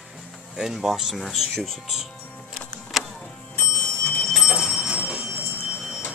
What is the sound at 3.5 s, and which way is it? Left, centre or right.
Bicycle bell, left.